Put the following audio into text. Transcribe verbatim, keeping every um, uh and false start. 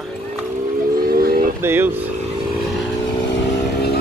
Meu Deus.